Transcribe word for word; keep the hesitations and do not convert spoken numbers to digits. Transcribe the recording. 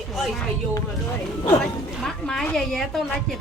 อ้อยชโยมาด้วย ไม้ไม้แย่ๆต้นละเจ็ด